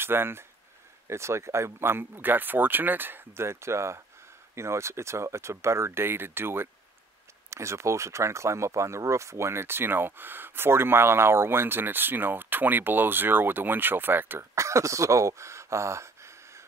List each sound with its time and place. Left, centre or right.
0.0 s speech: right
7.4 s speech: right
14.5 s speech: right